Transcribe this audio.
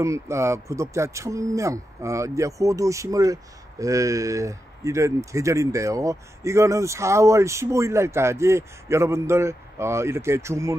구독자 1000명 이제 호두 심을 이런 계절인데요. 이거는 4월 15일 날까지 여러분들 이렇게 주문.